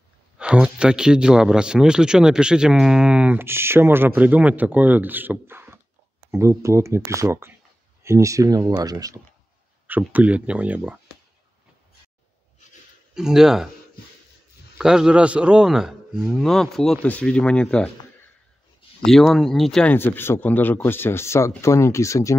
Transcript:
Вот такие дела, братцы. Ну, если что, напишите, что можно придумать такое, чтобы был плотный песок. И не сильно влажный, чтобы пыли от него не было. Да. Каждый раз ровно, но плотность, видимо, не та. И он не тянется, песок, он даже, Костя, тоненький сантиметр.